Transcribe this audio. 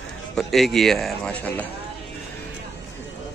और एक ये है माशाल्लाह।